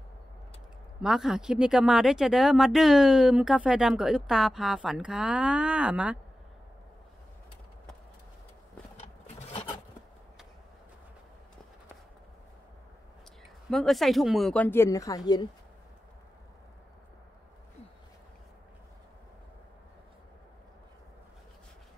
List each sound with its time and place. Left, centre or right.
1.0 s speech: centre
9.0 s a sound: left
13.7 s speech: centre